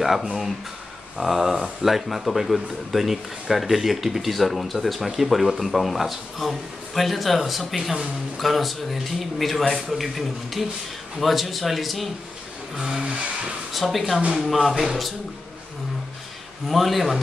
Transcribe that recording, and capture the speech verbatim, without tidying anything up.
आफ्नो लाइफमा तपाईँको दैनिक कार्य, डेली एक्टिभिटिजहरू हुन्छ, त्यसमा के परिवर्तन पाउनु भएको छ? पहिला त सबै काम गर्न सक्दैन थिएँ, मेरो वाइफको डिपेन्ड हुन्थेँ। अब जे होस्, अहिले चाहिँ सबै काम म आफै गर्छु। मैले भन्दा।